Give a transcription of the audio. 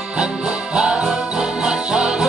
And the powerful my